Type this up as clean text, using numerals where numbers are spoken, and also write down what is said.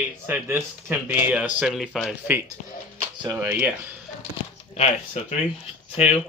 Said this can be 75 feet. So yeah. Alright, so 3, 2.